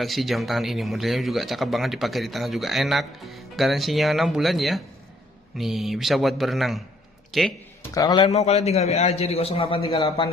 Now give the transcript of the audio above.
Koleksi jam tangan ini modelnya juga cakep banget, dipakai di tangan juga enak. Garansinya 6 bulan ya. Nih, bisa buat berenang. Oke. Kalau kalian mau, kalian tinggal WA aja di 0838.